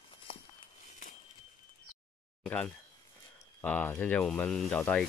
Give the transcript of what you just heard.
看，啊，现在我们找到一。